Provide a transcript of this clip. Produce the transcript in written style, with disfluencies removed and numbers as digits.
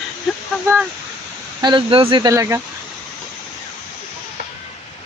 Aba, alas 12 talaga.